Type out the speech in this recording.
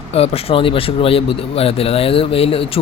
പ്രശ്നമൊന്നും ഈ പശുക്കൾ വലിയ വരത്തില്ല. അതായത് വെയിൽ.